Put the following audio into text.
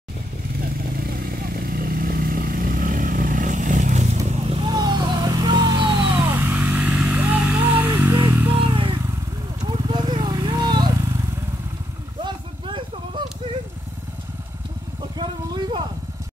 Oh no! Oh, Morris, this Morris! On video, yes! That's the best I've ever seen! I can't believe it!